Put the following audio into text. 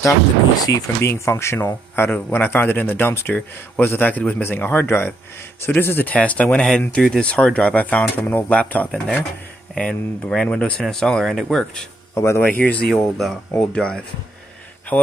Stopped the PC from being functional when I found it in the dumpster was the fact that it was missing a hard drive. So just as a test, I went ahead and threw this hard drive I found from an old laptop in there and ran Windows 10 Installer, and it worked. Oh, by the way, here's the old drive. However,